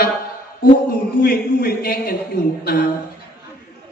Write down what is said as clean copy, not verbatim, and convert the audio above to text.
Utu duwe duwe eket juta.